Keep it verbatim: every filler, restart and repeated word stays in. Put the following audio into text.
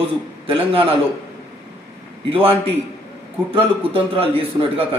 రోజు తెలంగాణలో ఇలాంటి కుట్రలు కుతంత్రాలు చేస్తున్నట్టుగా.